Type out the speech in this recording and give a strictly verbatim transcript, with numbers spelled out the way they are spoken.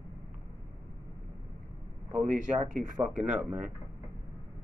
Police, y'all keep fucking up, man.